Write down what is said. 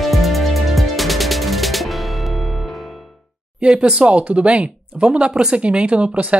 E aí pessoal, tudo bem? Vamos dar prosseguimento no processo.